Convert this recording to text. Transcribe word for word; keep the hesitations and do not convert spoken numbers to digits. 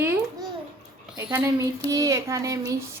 এখানে মিঠি, এখানে মিস।